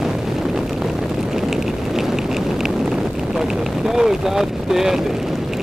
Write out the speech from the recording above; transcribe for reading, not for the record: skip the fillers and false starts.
But the snow is outstanding.